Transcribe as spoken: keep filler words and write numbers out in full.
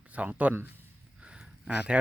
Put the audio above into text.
สองต้น อ่าแถว